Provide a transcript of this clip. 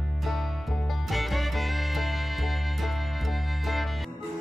(no speech)